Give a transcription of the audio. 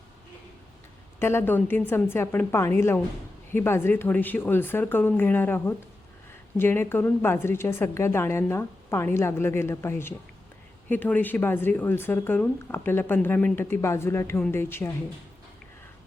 त्याला 2-3 चमचे आपण पाणी लावून ही बाजरी थोडीशी ओलसर करून घेणार आहोत, जेणेकरून बाजरीच्या सगळ्या दाण्यांना पाणी लागलं गेलं पाहिजे. ही थोडीशी बाजरी ओलसर करून आपल्याला 15 मिनटं ती बाजूला ठेवून द्यायची आहे.